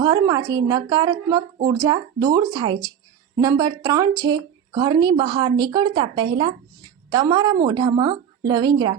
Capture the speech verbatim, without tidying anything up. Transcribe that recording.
ઘરમાંથી નકારાત્મક ઉર્જા દૂર થાય છે. નંબર ત્રણ છે, ઘરની બહાર નીકળતા પહેલાં તમારા મોઢામાં લવિંગ રાખો.